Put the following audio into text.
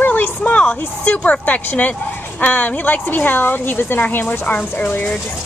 Really small. He's super affectionate. He likes to be held. He was in our handler's arms earlier, just